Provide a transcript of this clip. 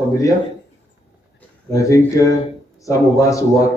Familia. I think some of us who work.